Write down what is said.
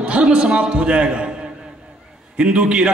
धर्म समाप्त हो जाएगा। हिंदू की।